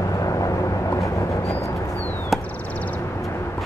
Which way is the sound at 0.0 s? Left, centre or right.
Left.